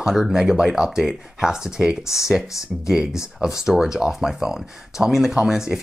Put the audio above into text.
100 megabyte update has to take 6 gigs of storage off my phone. Tell me in the comments if